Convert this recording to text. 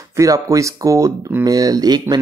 फिर आपको इसको एक महीने।